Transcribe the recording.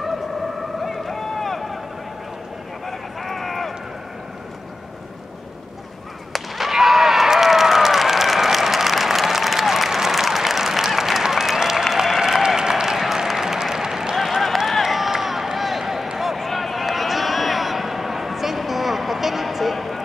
センター竹松。